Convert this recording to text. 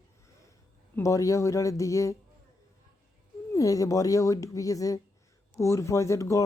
বরিয়া হইরালের দিকে। এই যে বরিয়া হই ডুবে গেছে, হুর ফয়জেট।